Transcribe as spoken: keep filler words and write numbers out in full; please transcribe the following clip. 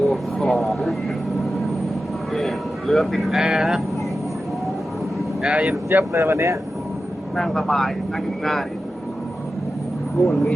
สอง นี่เรือติดแอร์นะ แอร์เย็นเจี๊ยบเลยวันนี้ นั่งสบายนั่งอยู่หน้านี่ นู่นมี